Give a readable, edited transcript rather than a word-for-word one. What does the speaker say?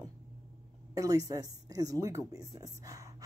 At least that's his legal business.